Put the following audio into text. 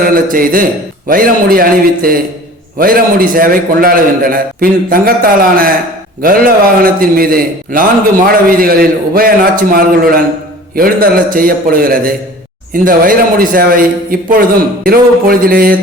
செய்து வைரமுடி அணிவித்து வைரமுடி சேவை கொண்டாடுகின்றனர். பின் தங்கத்தாலான கருட வாகனத்தின் மீது 4 மாட வீதிகளில் உபய நாச்சிமார்களுடன் எழுந்தருளச் செய்யப்படுகிறது. இந்த வைரமுடி சேவை இப்பொழுதும் இரவு பொழுதிலேயே.